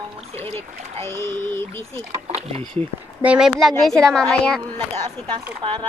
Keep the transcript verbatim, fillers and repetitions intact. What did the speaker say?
Si Eric ay busy. Busy. Dahil may vlog din sila mamaya. Ay nag-aasikaso para.